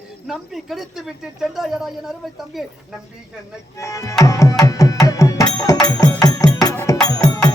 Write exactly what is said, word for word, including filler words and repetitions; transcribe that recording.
நம்பி கெடுத்து விட்டு சென்றாயடா என் அருமை தம்பி. நம்பி என்னை.